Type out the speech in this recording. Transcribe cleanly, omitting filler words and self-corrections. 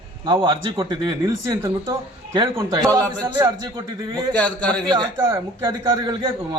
ನಾವು ಅರ್ಜಿ ಕೊಟ್ಟಿದ್ದೀವಿ, ನಿಲ್ಸಿ ಅಂತ ಅಂದ್ಬಿಟ್ಟು ಕೇಳ್ಕೊಂತ ಇದ್ದೀವಿ. ಆಫೀಸಲ್ಲಿ ಅರ್ಜಿ ಕೊಟ್ಟಿದ್ದೀವಿ. ಮುಖ್ಯ ಅಧಿಕಾರಿಗಳಿಗೆ. ಮುಖ್ಯ ಅಧಿಕಾರಿಗಳಿಗೆ.